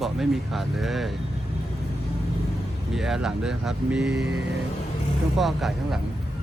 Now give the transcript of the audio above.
เบาะไม่มีขาดเลย มีแอร์หลังด้วยนะครับ มี เครื่องฟอกอากาศข้างหลัง